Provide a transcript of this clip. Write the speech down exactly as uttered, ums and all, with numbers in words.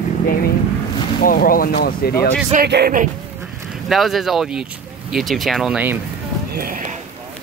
Gaming. Oh, Roland Nolan Studios. Don't you say gaming! That was his old YouTube channel name. Yeah.